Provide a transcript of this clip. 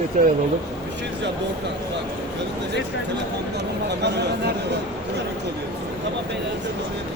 Detay alalım. Bir şey diyeceğim Doğukan. Bak yanında hep telefonlar, kamera var. Trafik oluyor. Tamam beyler.